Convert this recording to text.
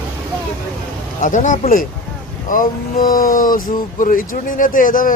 അതാണ് ആപ്പിള്. അമ്മോ, സൂപ്പർ. ഇച്ചുണ്ണി ഇതിനകത്ത് ഏതാ?